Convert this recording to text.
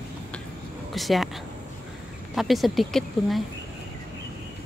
Bagus ya. Tapi sedikit bunganya.